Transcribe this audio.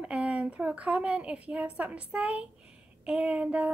And throw a comment if you have something to say. And